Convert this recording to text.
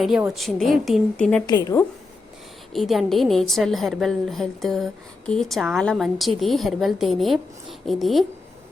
Idea వచ్చింది, తినట్లేరు. ఇది అండి నేచురల్ హెర్బల్ హెల్త్కి చాలా మంచిది హెర్బల్ తేనె ఇది.